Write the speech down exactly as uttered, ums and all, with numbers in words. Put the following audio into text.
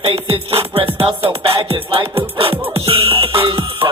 Face is true, breath smells so bad, just like poo poo. She is so.